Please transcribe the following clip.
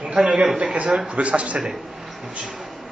동탄역의 롯데캐슬 940세대 입주.